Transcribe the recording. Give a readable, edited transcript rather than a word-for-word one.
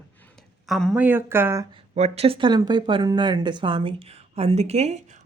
అమ్మ యొక్క వక్షస్థలంపై పరున్నాడండి స్వామి. అందుకే.